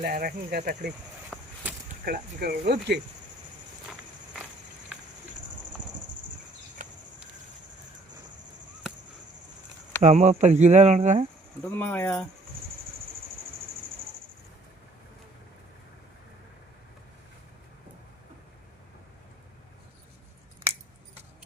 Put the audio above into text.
ఆ రకంగా అక్కడ ఇక్కడ ఇంకా లోతుకి. అమ్మ 10 కిలోలు ఉంటుందా? ఉంటుంది మాయా.